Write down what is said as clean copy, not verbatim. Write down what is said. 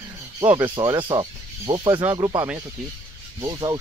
Bom, pessoal, olha só. Vou fazer um agrupamento aqui. Vou usar o